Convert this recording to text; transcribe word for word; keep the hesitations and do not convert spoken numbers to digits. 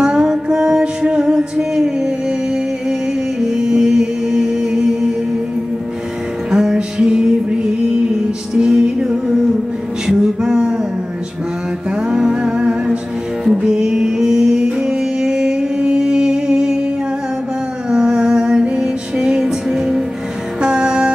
আকাশ আসে বৃষ্টির সুবাস বাতাস বেয়ে আবার এসেছে।